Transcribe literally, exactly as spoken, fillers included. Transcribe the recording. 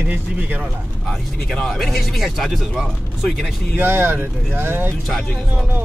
In H D B cannot lah. Ah, H D B cannot. I mean, H D B has charges as well, so you can actually Yeah, yeah, do, do, yeah, do charging as well. No, no.